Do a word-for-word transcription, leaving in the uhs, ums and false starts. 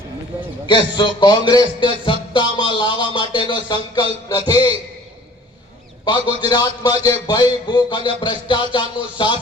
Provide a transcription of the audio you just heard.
કે સ- કોંગ્રેસને સત્તામાં લાવવા માટેનો સંકલ્પ નથી, પણ ગુજરાતમાં જે ભય, ભૂખ અને ભ્રષ્ટાચારનું શાસન.